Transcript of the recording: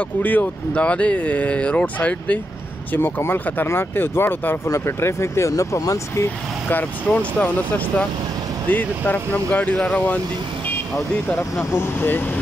کوړی او دغه دی روډ سایډ دی چې مکمل خطرناک دی او دواړو طرفونه په ټریفک دی او نه په منځ کې کارب سټون شته او نه څه شته. دې طرف نه هم ګاډي را روان دي او دې طرف نه هم.